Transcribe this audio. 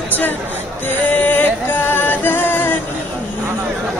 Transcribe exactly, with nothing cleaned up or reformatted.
தேக்காத நீ.